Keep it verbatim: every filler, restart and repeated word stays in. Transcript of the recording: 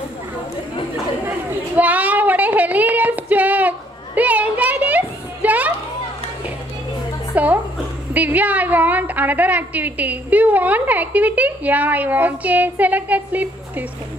Wow, what a hilarious joke. Do you enjoy this joke? So, Divya, I want another activity. Do you want activity? Yeah, I want. Okay, select that slip.